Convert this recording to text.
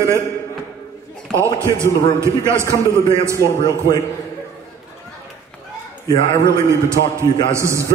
Minute. All the kids in the room, can you guys come to the dance floor real quick? Yeah, I really need to talk to you guys. This is